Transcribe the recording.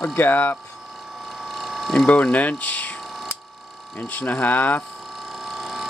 A gap, about an inch, inch and a half.